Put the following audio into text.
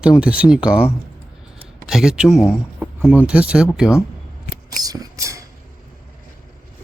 때문에 됐으니까 되겠죠 뭐. 한번 테스트 해볼게요.